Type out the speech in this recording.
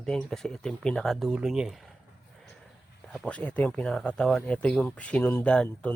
Din kasi ito yung pinakadulo niya eh. Tapos ito yung pinakakatawan, ito yung sinundan.